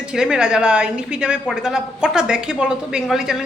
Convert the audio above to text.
ছেলেমেয়েরা যারা ইংলিশ মিডিয়ামে পড়ে তারা কটা দেখে বলো তো বেঙ্গলি চ্যানেল?